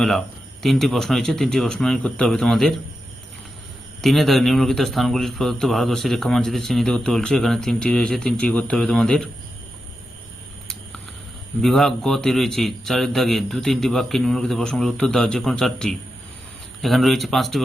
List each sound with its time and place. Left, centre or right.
0.6 s speech: centre
4.0 s speech: centre
11.6 s speech: centre